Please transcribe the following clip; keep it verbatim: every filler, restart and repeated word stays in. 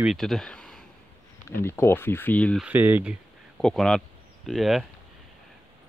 Situated in the coffee field, fig, coconut, yeah.